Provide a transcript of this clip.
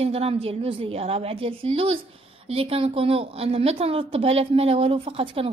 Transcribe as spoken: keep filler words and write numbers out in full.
غرام ديال اللوز اللي هي رابعه ديال اللوز اللي كنكونوا أنا ما تنرطبها لا في ما لا والو، فقط.